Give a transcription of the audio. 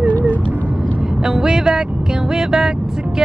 And we're back together.